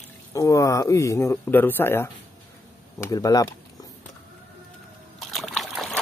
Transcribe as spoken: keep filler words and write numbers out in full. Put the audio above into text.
Wah, ih, ini udah rusak ya. Mobil balap.